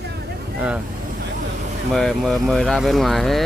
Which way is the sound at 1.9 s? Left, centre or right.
Centre.